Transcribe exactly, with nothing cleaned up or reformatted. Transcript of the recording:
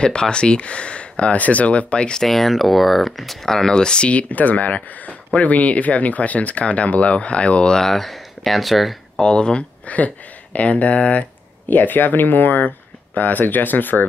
Pit Posse uh, scissor lift bike stand, or I don't know, the seat. It doesn't matter. Whatever you need. If you have any questions, comment down below. I will uh, answer all of them. And uh, yeah, if you have any more uh, suggestions for